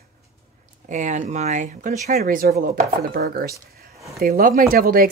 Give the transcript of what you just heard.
And I'm going to try to reserve a little bit for the burgers. They love my deviled eggs.